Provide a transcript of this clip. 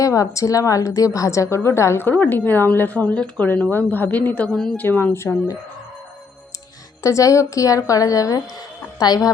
ভাবছিলাম আলু দিয়ে ভাজা করবো, ডাল করবো, ডিমের অমলেট ফমলেট করে নেবো। আমি ভাবিনি তখন যে মাংস আনবে। তো যাই হোক, কী আর করা যাবে, তাই।